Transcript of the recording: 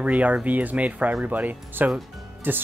Every RV is made for everybody. So